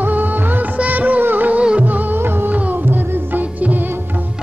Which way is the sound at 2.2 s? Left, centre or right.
Right.